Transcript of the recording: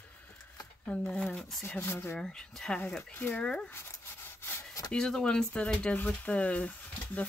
And then let's see, I have another tag up here. These are the ones that I did with the